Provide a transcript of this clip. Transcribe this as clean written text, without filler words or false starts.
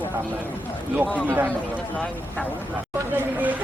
ทำอะไรลวกที่นี่ได้หมดครับ เรียบร้อยมีเตาเรียบร้อย